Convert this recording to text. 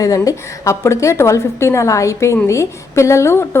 లేదండి. అప్పటికే 12:15 అలా అయిపోయింది. పిల్లలు.